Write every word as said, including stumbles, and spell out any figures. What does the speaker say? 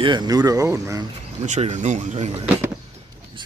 Yeah, new to old, man. I'm gonna show you the new ones anyways.